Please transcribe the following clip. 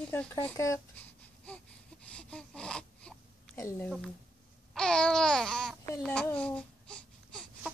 You gonna crack up? Hello. Hello.